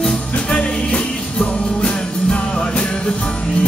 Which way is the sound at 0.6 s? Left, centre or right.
Left.